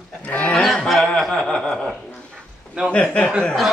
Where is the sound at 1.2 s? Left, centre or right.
Centre.